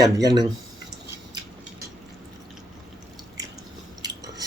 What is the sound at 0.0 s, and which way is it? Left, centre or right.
Speech, centre.